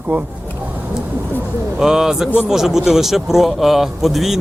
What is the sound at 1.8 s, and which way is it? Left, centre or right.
Speech, centre.